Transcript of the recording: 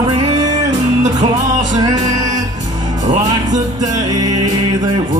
In the closet like the day they were.